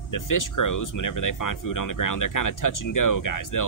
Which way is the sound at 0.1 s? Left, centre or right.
Left.